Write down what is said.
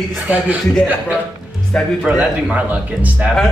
Stab you to death, bro. Stab you to death. Bro, that'd be my luck getting stabbed.